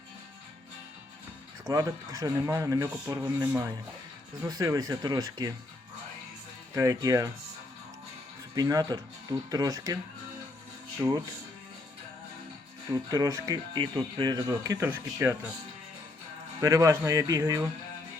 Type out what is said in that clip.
Складок поки що немає, намеку порван немає. Зносилися трошки, так як я супінатор, тут трошки, тут, тут трошки і тут передок, і трошки п'ята. Переважно я бігаю.